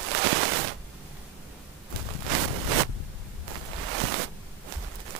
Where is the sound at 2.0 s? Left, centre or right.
Right.